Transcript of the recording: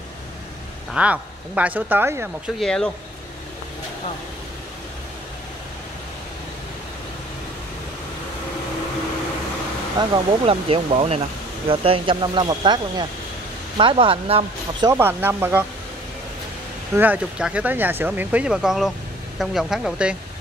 Đó, cũng ba số tới, một số ve luôn. Đó, con 45 triệu một bộ này nè, GT 155 hợp tác luôn nha. Máy bảo hành năm, hộp số bảo hành năm bà con. Hư hơi trục chặt sẽ tới nhà sửa miễn phí cho bà con luôn trong vòng tháng đầu tiên.